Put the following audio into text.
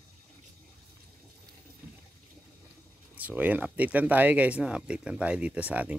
So ayan, update lang tayo guys, no? Update lang tayo dito sa ating